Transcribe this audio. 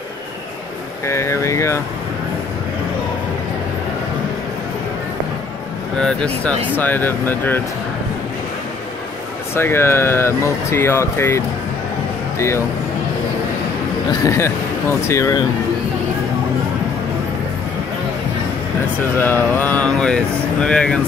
Okay, here we go. We are just outside of Madrid. It's like a multi-arcade deal. Multi-room. This is a long ways. Maybe I can